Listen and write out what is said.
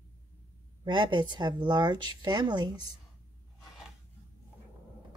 Rabbits have large families.